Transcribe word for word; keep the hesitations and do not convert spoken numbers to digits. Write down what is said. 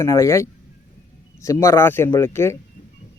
நிலையை சிம்ம ராசி என்பதற்கு.